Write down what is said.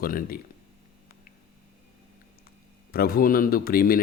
కొనండి. ప్రభువునందు ప్రియమైన.